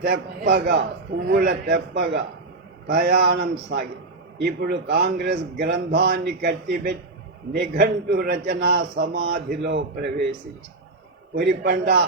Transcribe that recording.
తెప్పగా, పువ్వుల తెప్పగా ప్రయాణం సాగి ఇప్పుడు కాంగ్రెస్ గ్రంథాన్ని కట్టిపెట్టి నిఘంటు రచనా సమాధిలో ప్రవేశించి. కొరిపండ.